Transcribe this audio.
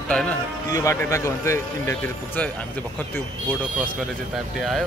होइन, यो बाटो यता गयो भने चाहिँ इन्डियातिर पुग्छ। हामी चाहिँ भर्खर त्यो बोर्डर क्रस गरेर चाहिँ यतापट्टि आयो।